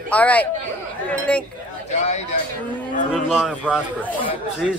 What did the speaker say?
All right. Think. Live long and prosper. She's